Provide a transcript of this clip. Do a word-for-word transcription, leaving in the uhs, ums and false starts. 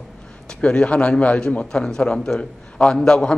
특별히 하나님을 알지 못하는 사람들, 안다고.